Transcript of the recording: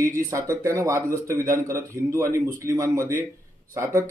जी सातत्यानं वादग्रस्त विधान करत हिंदू आणि मुस्लिमांमध्ये सातत्य.